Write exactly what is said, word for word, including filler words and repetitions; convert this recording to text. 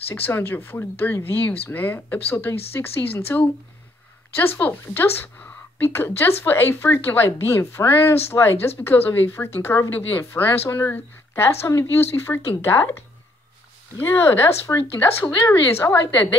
six hundred forty-three views, man. Episode thirty-six, season two. Just for, just because, just for a freaking, like, being friends, like, just because of a freaking curve video being friends on her, that's how many views we freaking got? Yeah, that's freaking, that's hilarious. I like that. They